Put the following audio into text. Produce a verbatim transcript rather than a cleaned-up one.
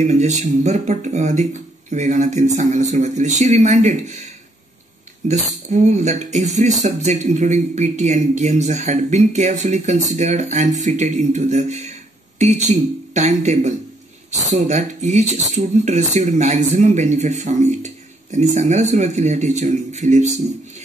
म्हणजे शंभर पट अधिक वेगानं त्यांनी सांगायला सुरुवात केली. She reminded the school that every subject, including P T and games, had been carefully considered and fitted into the teaching timetable so that each student received maximum benefit from it. त्यांनी सांगायला सुरुवात केली या टीचरनी, फिलिप्सनी.